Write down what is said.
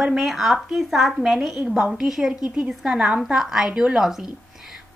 में आपके साथ मैंने एक बाउंटी शेयर की थी जिसका नाम था आइडियोलॉजी।